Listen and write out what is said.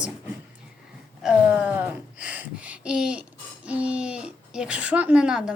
І якщо що, не треба.